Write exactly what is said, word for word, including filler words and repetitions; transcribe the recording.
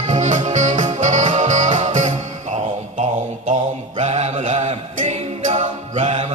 Bom, bom, bom, ram-a-lam. Ding dong. Ram.